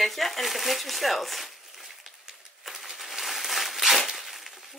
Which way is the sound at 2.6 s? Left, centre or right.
Centre.